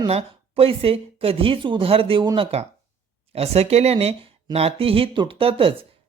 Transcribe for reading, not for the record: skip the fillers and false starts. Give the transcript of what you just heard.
पैसे कधीच उधार देऊ नका. असं केल्याने नातीही तुटतातच.